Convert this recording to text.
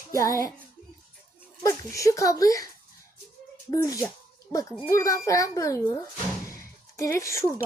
Yani bakın, şu kabloyu böleceğim. Bakın, buradan falan bölüyorum. Direkt şuradan.